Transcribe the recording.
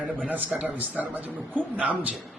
અને બનાસકાંઠા વિસ્તારમાં જેમનું ખૂબ નામ છે.